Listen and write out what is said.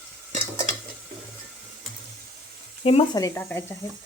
हे मसाले टाकायचे आहेत.